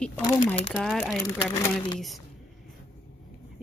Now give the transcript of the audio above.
Oh my god, I am grabbing one of these.